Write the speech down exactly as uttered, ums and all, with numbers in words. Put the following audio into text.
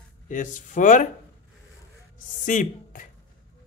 S for sheep.